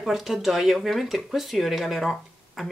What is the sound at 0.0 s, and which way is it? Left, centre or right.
Speech, centre.